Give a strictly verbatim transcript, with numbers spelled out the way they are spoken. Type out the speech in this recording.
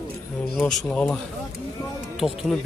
Мына ушул ала токтуну.